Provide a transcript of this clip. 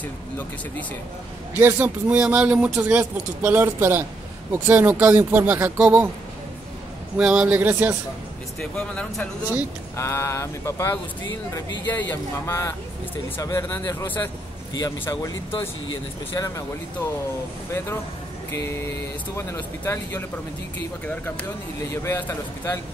Lo que se dice. Gerson, pues muy amable, muchas gracias por tus palabras para Boxeo Nocaut Informa Jacobo. Muy amable, gracias. Puedo mandar un saludo, ¿sí? A mi papá Agustín Revilla y a mi mamá Elizabeth Hernández Rosas y a mis abuelitos y en especial a mi abuelito Pedro, que estuvo en el hospital y yo le prometí que iba a quedar campeón y le llevé hasta el hospital.